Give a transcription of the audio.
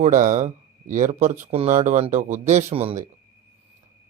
కూడా ఏర్పరచుకున్నాడు అంటే ఒక ఉద్దేశం ఉంది.